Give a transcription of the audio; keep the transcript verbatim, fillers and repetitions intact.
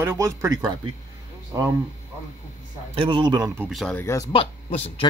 But it was pretty crappy. It was a little Um, on the poopy side. it was a little bit on the poopy side, I guess. But listen, check.